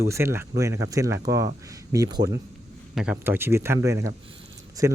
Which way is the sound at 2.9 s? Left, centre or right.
Centre.